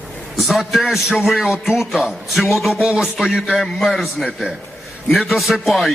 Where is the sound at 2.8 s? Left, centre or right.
Centre.